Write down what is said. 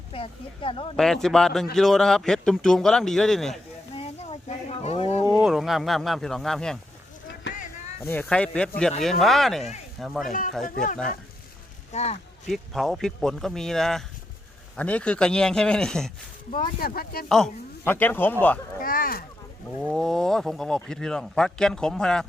80จ้ะโล 80 บาท1 กิโลนะครับเห็ดจุ่มๆกำลังดีเลยดินี่ แม่ยังว่าเจ๊ โอ้โหงามงามงามพี่น้องงามแห้งอันนี้ไข่เป็ดเลี้ยงเองวะนี่นะบ่นี่ไข่เป็ดนะ จ้า พริกเผาพริกป่นก็มีนะ อันนี้คือกระแยงใช่ไหมนี่ บ่จ้ะผักแกน เอ้า ขม ผักแกนขมบ่ จ้า โอ้ยผมก็บอกผิดพี่น้องผักแกนขมพะนะ